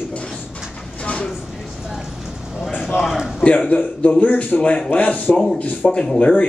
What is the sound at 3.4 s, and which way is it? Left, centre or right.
A man's voice, left.